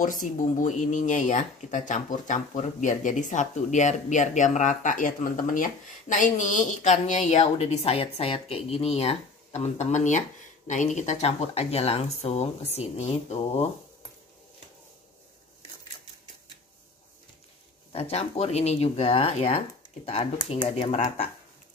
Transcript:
Si bumbu ininya ya, kita campur-campur biar jadi satu, biar dia merata ya teman-teman ya. Nah ini ikannya ya udah disayat-sayat kayak gini ya teman-teman ya. Nah ini kita campur aja langsung ke sini tuh. Kita campur ini juga ya, kita aduk hingga dia merata.